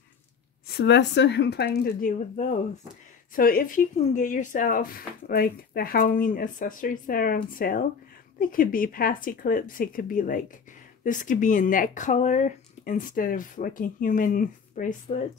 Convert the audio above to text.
So that's what I'm planning to do with those. So if you can get yourself like the Halloween accessories that are on sale, they could be passy clips. It could be like, this could be a neck collar instead of like a human bracelet.